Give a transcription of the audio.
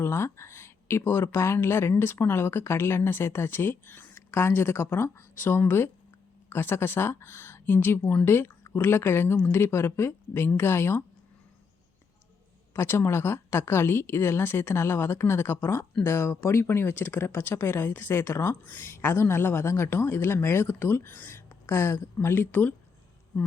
இப்போ ஒரு பேனில் 2 ஸ்பூன் அளவுக்கு கடலை எண்ணெய் சேர்த்தாச்சு. காஞ்சதுக்கப்புறம் சோம்பு, கசகசா, இஞ்சி பூண்டு, உருளைக்கிழங்கு, முந்திரி பருப்பு, வெங்காயம், பச்சை மிளகா, தக்காளி இதெல்லாம் சேர்த்து நல்லா வதக்குனதுக்கப்புறம் இந்த பொடி பண்ணி வச்சுருக்கிற பச்சை பயிரை இது சேர்த்துறோம். அதுவும் நல்லா வதங்கட்டும். இதில் மிளகுத்தூள், மல்லித்தூள்.